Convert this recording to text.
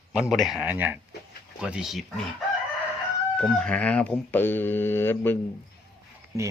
มันบ่ได้หายากกว่าที่คิดนี่ ผมหา ผมเปิดเบิ่ง นี่